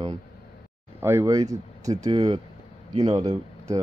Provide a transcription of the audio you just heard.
I waited to do it, you know, the